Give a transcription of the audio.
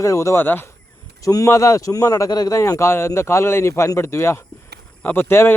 உதவாதா? சும்மா நடக்கிறதுக்கு தான் என் இந்த கால்களை நீ பயன்படுத்துவியா? அப்போ தேவை.